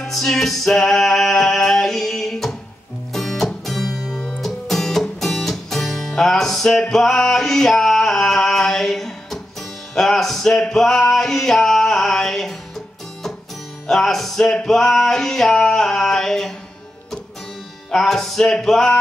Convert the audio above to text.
To say. I said bye, I said bye, I said bye, I said bye.